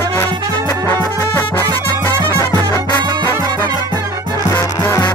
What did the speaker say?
(no speech)